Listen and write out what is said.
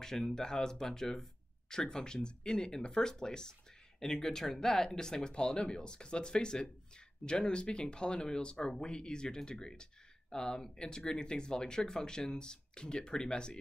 That has a bunch of trig functions in it in the first place, and you can turn that into something with polynomials, because let's face it, generally speaking, polynomials are way easier to integrate. Integrating things involving trig functions can get pretty messy.